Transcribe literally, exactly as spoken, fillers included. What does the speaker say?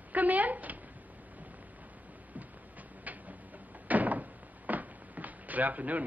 Come in. Good afternoon,